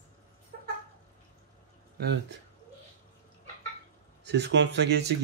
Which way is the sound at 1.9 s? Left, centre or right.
Right.